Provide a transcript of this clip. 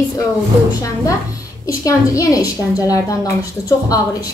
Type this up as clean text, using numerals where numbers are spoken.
Biz döyüşəndə yenə işgəncələrdən danışdı. Çox ağır.